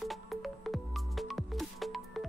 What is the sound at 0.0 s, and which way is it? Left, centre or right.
Music, centre.